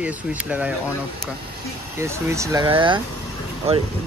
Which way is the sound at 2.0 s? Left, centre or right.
Centre.